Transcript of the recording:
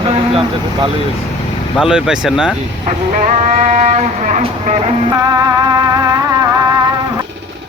বুঝলাম যে খুব ভালোই হয়েছে। ভালোই পাইছেন না? জি।